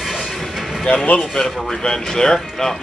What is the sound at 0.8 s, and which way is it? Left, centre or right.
Speech, left.